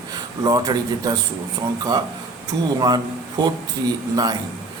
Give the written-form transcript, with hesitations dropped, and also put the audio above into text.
লটারিতে তার শুভ সংখ্যা 21439।